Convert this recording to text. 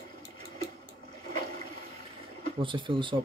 Once I fill this up,